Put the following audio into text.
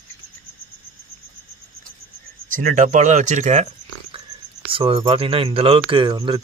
சின்ன டப்பாவில் தான் வச்சுருக்கேன். ஸோ அது பார்த்தீங்கன்னா இந்த அளவுக்கு வந்திருக்கு.